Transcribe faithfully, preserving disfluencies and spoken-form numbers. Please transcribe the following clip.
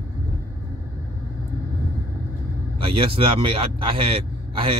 Like yesterday, I made I, I had I had.